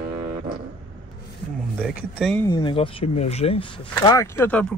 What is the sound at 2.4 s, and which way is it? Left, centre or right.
Speech, centre.